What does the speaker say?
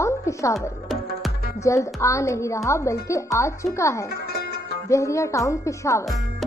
पेशावर में। जल्द आ नहीं रहा बल्कि आ चुका है बहरिया टाउन पेशावर।